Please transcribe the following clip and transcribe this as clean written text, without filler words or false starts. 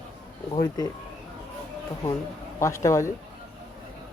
ঘড়িতে তখন 5টা বাজে।